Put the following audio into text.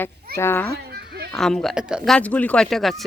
একটা আম গাছগুলি কয়টা গাছ?